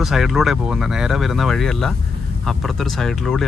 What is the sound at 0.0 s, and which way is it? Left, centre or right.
Speech, centre.